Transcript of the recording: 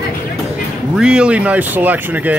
Really nice selection of games.